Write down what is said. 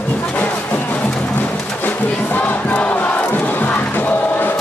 Que sobrou alguma coisa.